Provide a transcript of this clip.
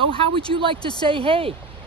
How would you like to say hey?